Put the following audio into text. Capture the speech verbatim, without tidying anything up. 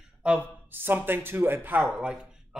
Of something to a power, like.